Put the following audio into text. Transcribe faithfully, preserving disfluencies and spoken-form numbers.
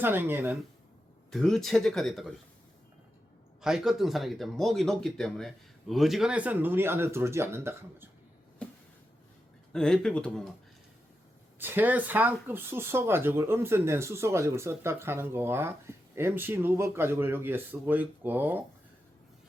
산행에는 더 최적화됐다 그죠. 하이컷 등산이기 때문에 목이 높기 때문에 어지간해서 눈이 안에 들어오지 않는다 하는 거죠. 에이피부터 보면 최상급 수소 가죽을, 엄선된 수소 가죽을 썼다 하는 거와 엠씨 누벅 가죽을 여기에 쓰고 있고.